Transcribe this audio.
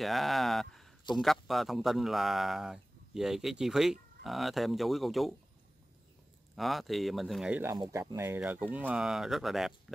Sẽ cung cấp thông tin là về cái chi phí thêm cho quý cô chú. Đó thì mình thì nghĩ là một cặp này là cũng rất là đẹp.